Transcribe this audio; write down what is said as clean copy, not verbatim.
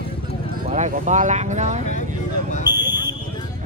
Quả này có 3 lạng thôi.